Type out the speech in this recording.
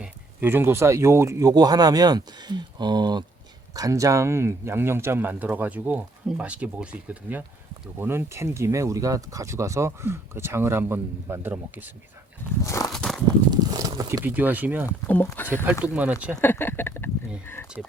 요 정도 요거 하나면 간장 양념장 만들어 가지고 맛있게 먹을 수 있거든요. 요거는 캔 김에 우리가 가져가서 그 장을 한번 만들어 먹겠습니다. 이렇게 비교하시면 어머. 제 팔뚝만 하죠? 예, 제.